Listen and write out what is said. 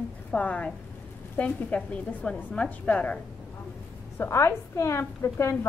5. Thank you, Kathleen. This one is much better. So I stamped the 10.